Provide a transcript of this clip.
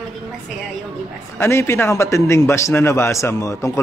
Maging masaya yung iba. Ano yung pinakamatinding bash na nabasa mo tungkol